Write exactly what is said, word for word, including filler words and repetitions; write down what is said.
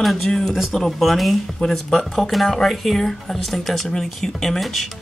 I'm gonna do this little bunny with his butt poking out right here. I just think that's a really cute image.